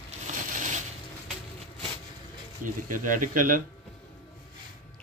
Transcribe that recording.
ये देखिए red colour.